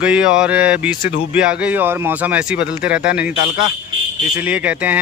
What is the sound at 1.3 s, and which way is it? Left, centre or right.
Speech, centre.